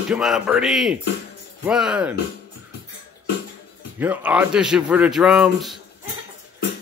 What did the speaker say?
Come on, Birdie. Come on. You know, audition for the drums.